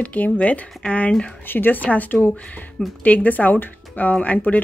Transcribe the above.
It came with, and she just has to take this out and put it.